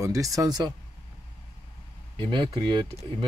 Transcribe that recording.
On this sensor, it may